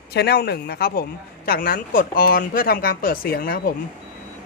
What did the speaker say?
Channel 1 นะครับผม จากนั้นกด on เพื่อทำการเปิดเสียงนะครับผม